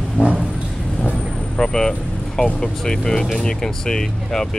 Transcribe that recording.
Proper whole cooked seafood, and you can see how big.